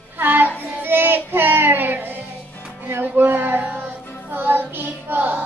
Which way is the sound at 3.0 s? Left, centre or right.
Right.